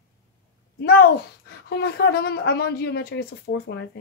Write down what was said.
No! Oh my god, I'm on geometric. It's the fourth one, I think.